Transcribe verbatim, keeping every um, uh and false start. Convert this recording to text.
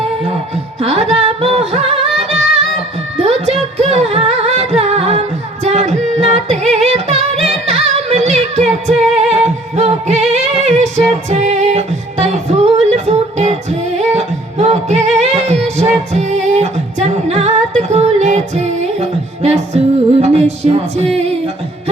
হারাম হারাম দোজখ হারাম, জান্নাতে তার নাম লিখেছে। ওকে এসেছে তাই ফুল ফুটেছে, ওকে এসেছে জান্নাত খুলেছে, রাসূল এসেছে।